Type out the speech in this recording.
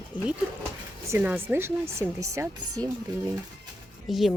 літрів. Ціна знижена 77 гривень.